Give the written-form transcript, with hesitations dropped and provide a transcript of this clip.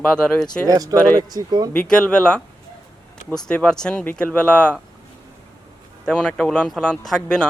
বাঁধা রয়েছে। একবারে বিকেলবেলা, বুঝতেই পারছেন বিকেলবেলা তেমন একটা উলান ফালান থাকবে না।